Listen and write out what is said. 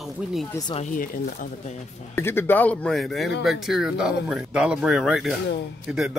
Oh, we need this right here in the other bathroom. Get the Dollar Brand, the antibacterial Dollar Brand. Dollar Brand right there. No. Get that.